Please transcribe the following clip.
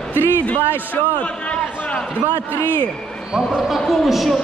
3-2 счет. 2-3. По протоколу счет.